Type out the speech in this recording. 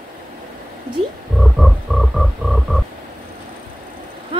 जी।